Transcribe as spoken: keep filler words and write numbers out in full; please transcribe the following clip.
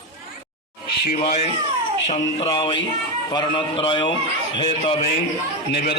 শিবায় সন্তরায় কর্ণত্রয় হেতবে নিবেদ।